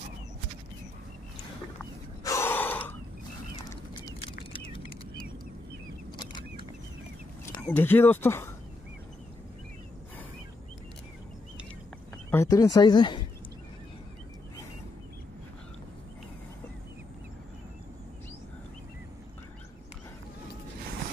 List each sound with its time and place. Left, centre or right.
2.2 s gasp: centre
4.5 s a sound: left
6.1 s vehicle: centre
7.5 s speech: centre
12.3 s speech: centre